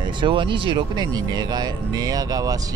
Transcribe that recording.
昭和26年に寝屋川市。